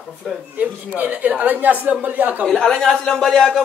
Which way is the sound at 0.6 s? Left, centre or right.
Right.